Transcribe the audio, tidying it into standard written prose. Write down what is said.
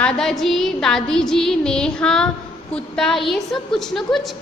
दादाजी, दादी जी, नेहा, कुत्ता, ये सब कुछ ना कुछ।